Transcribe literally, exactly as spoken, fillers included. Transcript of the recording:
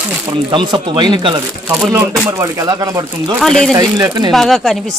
Thums Up wine colour. Cover లో ఉంటే మరి వాళ్ళకి ఎలా కనబడుతుందో ఆ, లేదండి. టైం లేక నేను బాగా కనిపిస్తుంది.